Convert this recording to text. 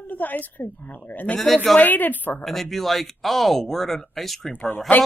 To the ice cream parlor, and they could have waited for her. And they'd be like, oh, we're at an ice cream parlor. How about